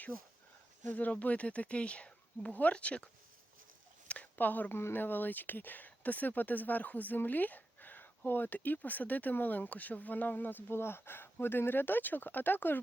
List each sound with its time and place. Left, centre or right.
0.9 s speech: left
4.1 s a sound: left
4.8 s speech: left